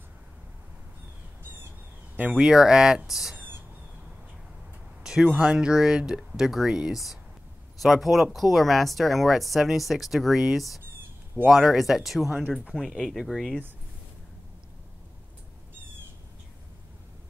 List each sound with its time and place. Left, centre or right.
2.1 s speech: centre
3.3 s owl: right
5.0 s speech: centre
12.8 s speech: centre